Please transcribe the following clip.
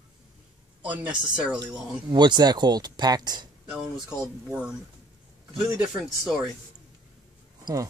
Unnecessarily long. What's that called? Pact? That one was called Worm. Completely different story. Huh.